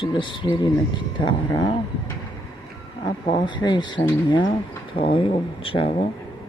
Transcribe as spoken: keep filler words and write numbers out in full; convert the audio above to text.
Да свири на китара, а после и самия той обучава.